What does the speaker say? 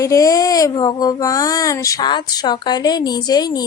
রে ভগবান, সাত সকালে নিজেই।